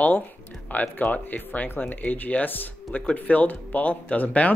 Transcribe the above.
I've got a Franklin AGS liquid filled ball. Doesn't bounce.